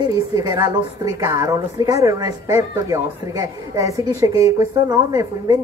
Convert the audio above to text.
Caratteristica era l'ostricaro. L'ostricaro era un esperto di ostriche. Si dice che questo nome fu inventato.